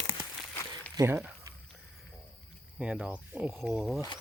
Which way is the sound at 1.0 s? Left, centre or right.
Right.